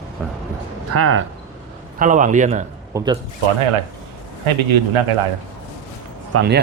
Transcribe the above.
ถ้าระหว่างเรียนอ่ะ ผมจะสอนให้อะไร ให้ไปยืนอยู่หน้า guideline นะ ฝั่งเนี้ย